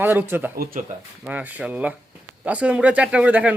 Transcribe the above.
মাজার উচ্চতা। উচ্চতা। মাশাআল্লাহ। তো আজকে মোটা চারটা করে দেখান।